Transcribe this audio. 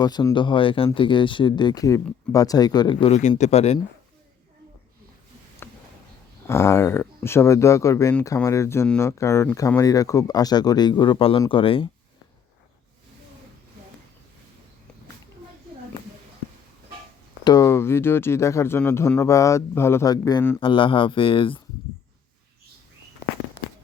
পছন্দ হয় এখান থেকে এসে দেখে বাছাই করে গরু কিনতে পারেন। আর সবাই দোয়া করবেন খামারের জন্য, কারণ খামারিরা খুব আশা করে গরু পালন করে। তো ভিডিওটি দেখার জন্য ধন্যবাদ, ভালো থাকবেন, আল্লাহ হাফেজ।